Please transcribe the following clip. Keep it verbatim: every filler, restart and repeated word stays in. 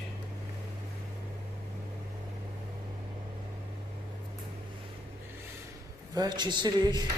Və keçirik.